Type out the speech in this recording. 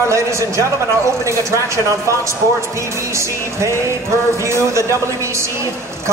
Ladies and gentlemen, our opening attraction on Fox Sports PBC pay-per-view, the WBC.